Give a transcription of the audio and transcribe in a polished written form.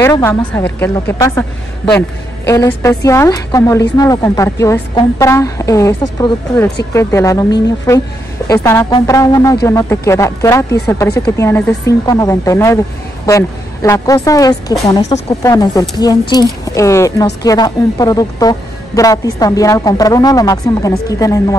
Pero vamos a ver qué es lo que pasa. Bueno, el especial, como Liz nos lo compartió, es compra estos productos del Secret del Aluminio Free. Están a compra uno y uno te queda gratis. El precio que tienen es de $5.99. Bueno, la cosa es que con estos cupones del P&G nos queda un producto gratis también al comprar uno. Lo máximo que nos quiten es